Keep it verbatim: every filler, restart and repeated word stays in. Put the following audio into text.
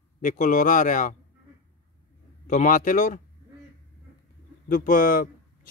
Decolorarea tomatelor. După